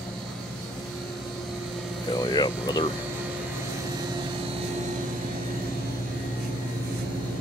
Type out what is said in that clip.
Hell yeah, brother.